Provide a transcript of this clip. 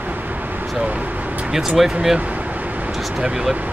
So if it gets away from you, just have your lip.